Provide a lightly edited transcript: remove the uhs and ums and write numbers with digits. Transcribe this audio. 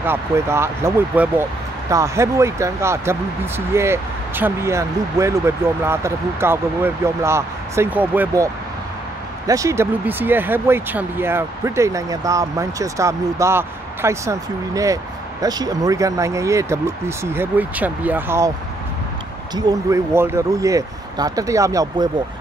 ကပွဲကလက်ဝှေ့ပွဲပေါ့။ဒါ heavyweight တန်းက WBC ရဲ့ champion လုပွဲလို့ပဲပြောမလား၊သရဖူကာကွယ်ပွဲပဲပြောမလား၊စိန်ခေါ်ပွဲပေါ့။လက်ရှိ WBC ရဲ့ heavyweight champion Britain နိုင်ငံသား Manchester မြို့သား Tyson Fury နဲ့လက်ရှိ American နိုင်ငံရဲ့ WBC heavyweight champion ဟောင်း Deontay Wilder တို့ရဲ့ဒါတတိယမြောက်ပွဲပေါ့။